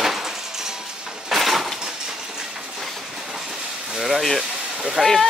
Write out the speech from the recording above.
We gaan eerst.